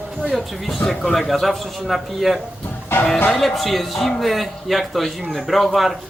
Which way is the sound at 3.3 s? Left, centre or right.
Centre.